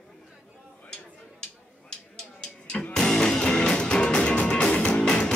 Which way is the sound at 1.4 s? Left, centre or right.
Centre.